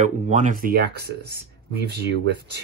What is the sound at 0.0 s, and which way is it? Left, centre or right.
Speech, right.